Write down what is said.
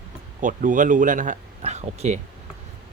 กดดูก็รู้แล้วนะฮะโอเค